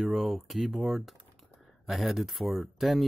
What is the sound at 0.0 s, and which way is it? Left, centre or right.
Speech, centre.